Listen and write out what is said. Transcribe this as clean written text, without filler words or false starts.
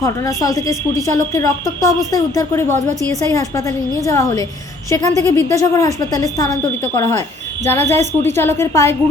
ঘটনাস্থল থেকে স্কুটি চালককে রক্তাক্ত অবস্থায় উদ্ধার করে বজবজ ইএসআই হাসপাতালে নিয়ে যাওয়া হলে সেখান থেকে বিদ্যাসাগর হাসপাতালে স্থানান্তরিত করা হয়। জানা যায়, স্কুটি চালকের পায়ে।